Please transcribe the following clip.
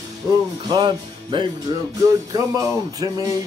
Move and climb, make me feel good, come on to me.